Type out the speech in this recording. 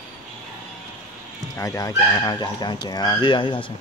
行行行行行行，去啊去啊！